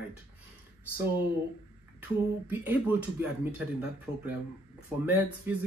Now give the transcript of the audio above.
So to be able to be admitted in that program for maths, physics,